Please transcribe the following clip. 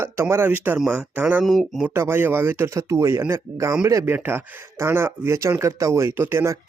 તમારા વિસ્તારમાં ધાણાનું મોટા પાયે વાવેતર થતું હોય અને ગામડે બેઠા ધાણા વેચાણ કરતા હોય તો તેના